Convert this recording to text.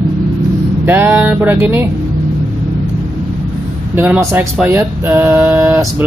Dan produk ini dengan masa expired 11.